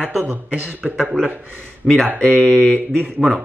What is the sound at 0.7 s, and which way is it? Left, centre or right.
Speech, right.